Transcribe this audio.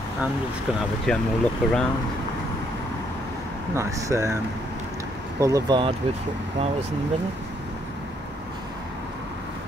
And we're just going to have a general look around. Nice boulevard with flowers in the middle.